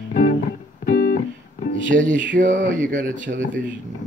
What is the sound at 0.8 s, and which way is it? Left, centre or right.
Music, left.